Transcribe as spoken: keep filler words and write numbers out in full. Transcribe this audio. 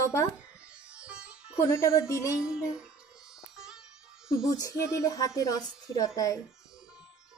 জবাব কোনোটা বা দিলেই না, বুঝিয়ে দিলে হাতের অস্থিরতায়।